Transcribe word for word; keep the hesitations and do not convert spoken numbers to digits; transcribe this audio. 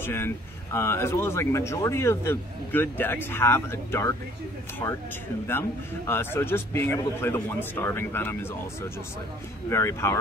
Uh, as well as like majority of the good decks have a dark part to them. Uh, so just being able to play the one Starving Venom is also just like very powerful.